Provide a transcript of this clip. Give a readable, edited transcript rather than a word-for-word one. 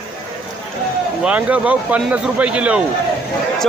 वांग भाऊ 50 रुपये किलो.